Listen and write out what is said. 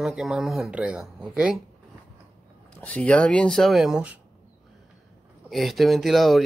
Las que más nos enredan, ¿ok? Si ya bien sabemos, este ventilador.